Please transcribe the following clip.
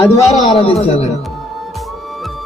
ఆదివారం ఆరాధించాలని.